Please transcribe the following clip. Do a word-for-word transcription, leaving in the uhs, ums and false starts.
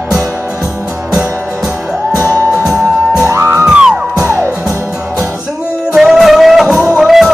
Singing oh, oh.